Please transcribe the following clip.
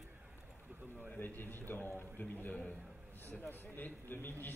Elle a été vide en 2017 et 2019.